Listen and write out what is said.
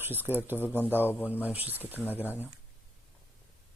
Wszystko, jak to wyglądało, bo oni mają wszystkie te nagrania.